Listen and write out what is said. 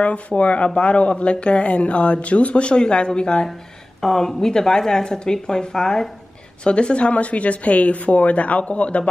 For a bottle of liquor and juice. We'll show you guys what we got. We divided that into 3.5. So this is how much we just paid for the alcohol, the